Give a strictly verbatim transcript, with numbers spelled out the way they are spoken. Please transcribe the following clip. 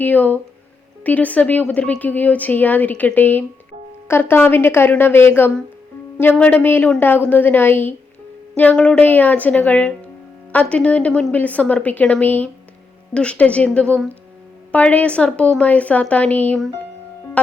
യോ തിരുസഭയെ ഉപദ്രവിക്കുകയോ ചെയ്യാതിരിക്കട്ടെ. കർത്താവിന്റെ കരുണ വേഗം ഞങ്ങളുടെ മേലുണ്ടാകുന്നതിനായി ഞങ്ങളുടെ യാചനകൾ അത്യുന്നതന്റെ മുൻപിൽ സമർപ്പിക്കണമേ. ദുഷ്ടജന്തുവും പഴയ സർപ്പവുമായ സാത്താനെയും.